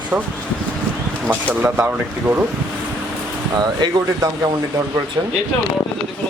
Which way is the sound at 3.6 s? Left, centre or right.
Right.